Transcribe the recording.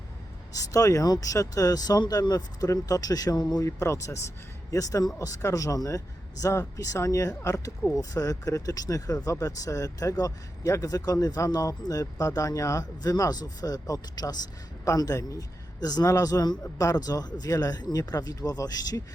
Stoję przed sądem, w którym toczy się mój proces. Jestem oskarżony za pisanie artykułów krytycznych wobec tego, jak wykonywano badania wymazów podczas pandemii. Znalazłem bardzo wiele nieprawidłowości.